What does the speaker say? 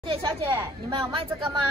小姐，你们有卖这个吗？